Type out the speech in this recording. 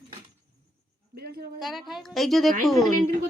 এই যে দেখুন।